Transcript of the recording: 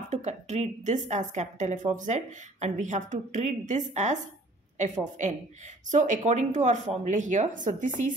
To treat this as capital F of z and we have to treat this as f of n. So according to our formula here, so this is